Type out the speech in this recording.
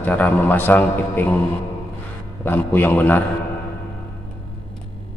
Cara memasang fitting lampu yang benar.